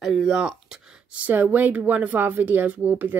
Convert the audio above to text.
a lot. So maybe one of our videos will be the